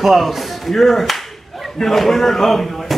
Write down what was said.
Close. You're the winner of.